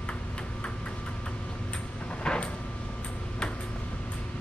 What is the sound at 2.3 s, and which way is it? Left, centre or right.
Sliding door, centre.